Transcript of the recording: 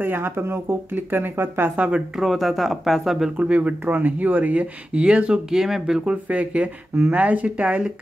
यहाँ पे हम लोगों को क्लिक करने के बाद पैसा विड्रॉ होता था, अब पैसा बिल्कुल भी विड्रॉ नहीं हो रही है। ये जो गेम है बिल्कुल फेक है। Match tile.